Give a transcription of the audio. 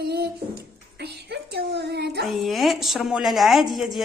اييه الشرموله العادية ديال.